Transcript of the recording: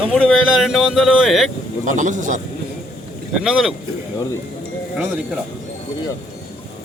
13,200. నమస్తే సార్. 200. 200 ఇక్కడ.